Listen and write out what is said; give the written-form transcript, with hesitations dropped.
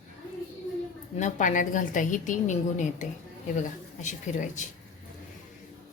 न पाण्यात घालताही ती निघून येते. हे बघा, अशी फिरवायची.